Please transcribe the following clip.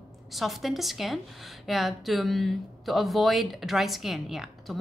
soften the skin, yeah, to avoid dry skin, yeah, to